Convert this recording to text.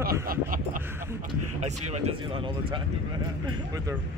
I see them at Disneyland all the time with their.